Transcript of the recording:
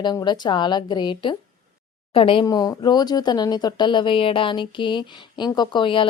కూడా చాలా గ్రేట్. ఇక్కడేమో రోజు తనని తొట్టెలో వేయడానికి ఇంకొక ఉయ్యాల.